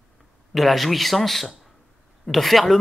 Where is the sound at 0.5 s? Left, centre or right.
Centre.